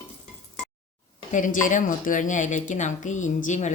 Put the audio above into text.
പെരുംജീരകം മൂത്ത് കഴിഞ്ഞ് അതിലേക്ക് നമുക്ക് ഇഞ്ചിയും.